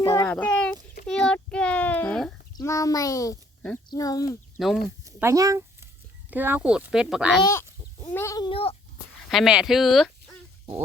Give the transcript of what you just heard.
บ่ว่าบ่ โยเต เออ มาใหม่ ฮะ นม นมไปยังถือเอาขูดเป็ดบักหลาน แม่แม่นุ ให้แม่ถือ โอ